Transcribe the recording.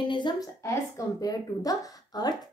As compare to the earth.